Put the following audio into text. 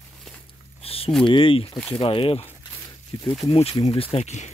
Suei pra tirar ela. Aqui tem outro monte aqui, vamos ver se tá aqui.